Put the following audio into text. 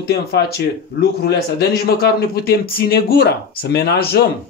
Putem face lucrurile astea, dar nici măcar nu ne putem ține gura, să menajăm.